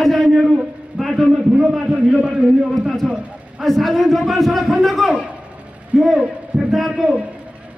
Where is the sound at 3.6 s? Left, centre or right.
Centre.